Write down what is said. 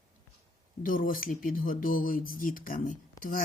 Дорослі підгодовують з дітками тварин.